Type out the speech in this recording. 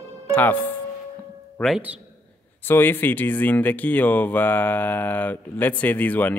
Half, right? So if it is in the key of, let's say this one.